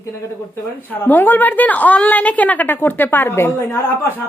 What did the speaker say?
কেনাকাটা করতে পারেন সারা মঙ্গলবার দিন অনলাইনে কেনাকাটা করতে পারবেন। অনলাইন। আর আপা।